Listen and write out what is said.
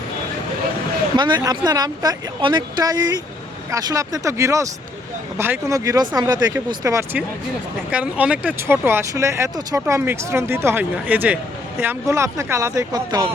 মানে আপনার আমটা অনেকটাই, আসলে আপনি তো গৃহস্থ ভাই, কোনো গৃহস্থ আমরা দেখে বুঝতে পারছি, কারণ অনেকটা ছোট। আসলে এত ছোট আম মিশ্রণ দিতে হয় না। এই যে এই আমগুলো আপনাকে আলাদাই করতে হবে।